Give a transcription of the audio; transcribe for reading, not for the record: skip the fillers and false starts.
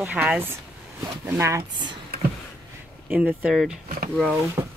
Has the mats in the third row.